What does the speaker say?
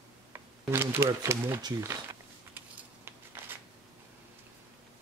We're going to add some more cheese.